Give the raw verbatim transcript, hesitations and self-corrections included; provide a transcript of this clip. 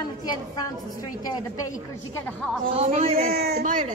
At the end of Francis Street there, the bakers, you get a hot. Oh, yeah. The Myra.